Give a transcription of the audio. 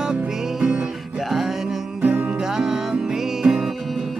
Gaan ang damdamin.